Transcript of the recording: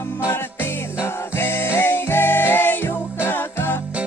Мартина, гей, гей, уха-ха.